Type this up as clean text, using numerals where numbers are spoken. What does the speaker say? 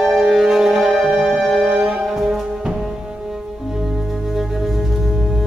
(no speech)